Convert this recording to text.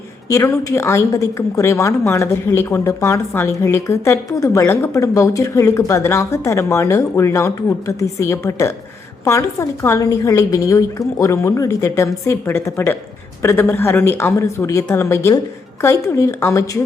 250க்கும் குறைவான மாணவர்களை கொண்ட பாடசாலைகளுக்கு தற்போது வழங்கப்படும் வவுச்சர்களுக்கு பதிலாக தரமான உள்நாட்டு உற்பத்தி செய்யப்பட்டு பாடசாலை காலணிகளை விநியோகிக்கும் ஒரு முன்னோடி திட்டம் செயற்படுத்தப்படும். பிரதமர் ஹரிணி அமரசூரிய தலைமையில் கைத்தொழில் அமைச்சு